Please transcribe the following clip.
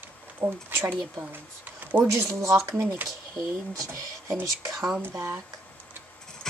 Or try to get bones. Or just lock them in a cage and just come back.